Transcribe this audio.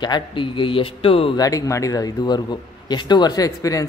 Cat ಈಗ ಎಷ್ಟು ಗಾಡಿಗೆ ಮಾಡಿರೋ ಇದುವರೆಗೂ, ಎಷ್ಟು ವರ್ಷ ಎಕ್ಸ್ಪೀರಿಯನ್ಸ್?